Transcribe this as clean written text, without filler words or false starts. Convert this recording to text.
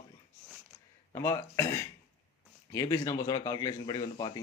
நம்ம ABC நம்பர்ஸோட calculation படி வந்து பார்த்தீங்க.